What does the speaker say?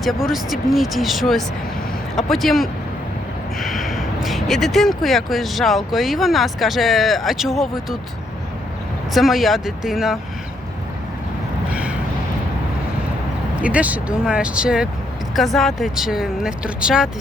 Або розстібніть їй щось. А потім і дитинку якось жалко, і вона скаже: "А чого ви тут? Це моя дитина". Ідеш і думаєш, чи підказати, чи не втручатись.